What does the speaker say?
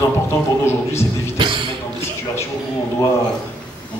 Important pour nous aujourd'hui, c'est d'éviter de se mettre dans des situations où on doit